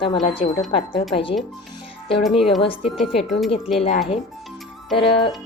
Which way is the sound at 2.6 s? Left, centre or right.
Left.